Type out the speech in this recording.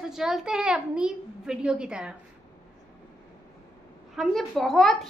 तो चलते हैं अपनी वीडियो की तरफ। हमने बहुत